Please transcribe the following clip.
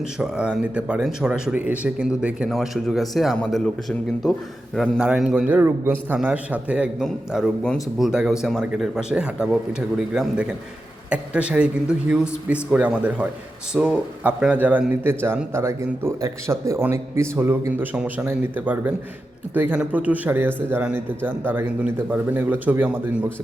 নিতে পারেন। সরাসরি এসে কিন্তু দেখে নেওয়ার সুযোগ আছে। আমাদের লোকেশন কিন্তু নারায়ণগঞ্জের রূপগঞ্জ থানার সাথে একদম রূপগঞ্জ ভুলতাগাউসিয়া মার্কেটের পাশে হাটাবো পিঠাগুড়ি গ্রাম। দেখেন একটা শাড়ি কিন্তু হিউজ পিস করে আমাদের হয়। সো আপনারা যারা নিতে চান তারা কিন্তু একসাথে অনেক পিস হলেও কিন্তু সমস্যা নাই, নিতে পারবেন। তো এখানে প্রচুর শাড়ি আছে, যারা নিতে চান তারা কিন্তু নিতে পারবেন। এগুলো ছবি আমাদের ইনবক্সে।